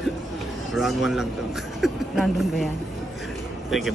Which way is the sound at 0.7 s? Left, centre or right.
Centre.